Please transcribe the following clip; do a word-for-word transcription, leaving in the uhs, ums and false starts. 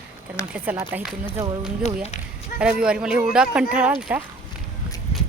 तर म्हटलं चला आता इथूनच जवळून घेऊया. रविवारी मला एवढा कंटाळा आलता.